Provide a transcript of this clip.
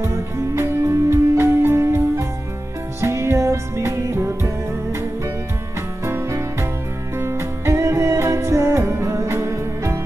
Keys. She helps me to bed, and then I tell her.